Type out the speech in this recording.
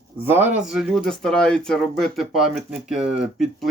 Зараз же люди стараються робити пам'ятники під